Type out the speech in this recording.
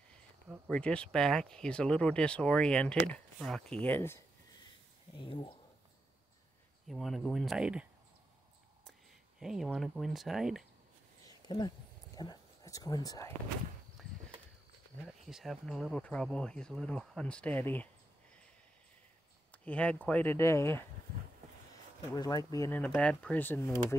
But we're just back. He's a little disoriented, Rocky is. Hey, you want to go inside? Hey, you want to go inside? Come on, come on, let's go inside. Yeah, he's having a little trouble. He's a little unsteady. He had quite a day. It was like being in a bad prison movie.